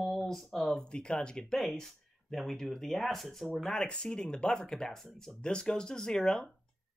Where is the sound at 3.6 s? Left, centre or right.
Centre.